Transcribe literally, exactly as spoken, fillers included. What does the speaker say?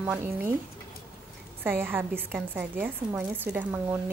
Ini saya habiskan saja, semuanya sudah menguning.